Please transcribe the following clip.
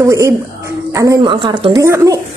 Anuhin mo ang karton. Di nga, may.